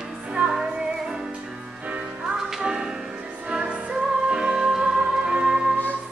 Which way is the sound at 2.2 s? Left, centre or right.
Centre.